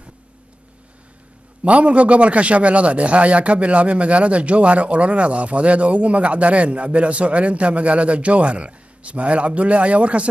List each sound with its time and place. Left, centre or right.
1.6 s a man's voice: right